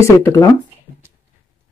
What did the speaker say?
சேர்த்துக்கலாம்.